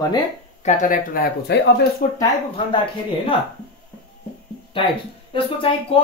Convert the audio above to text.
भने क्याटरेक्ट रहेको छ है। अब यसको टाइप भन्दाखेरि हैन, टाइप्स यसको चाहिँ।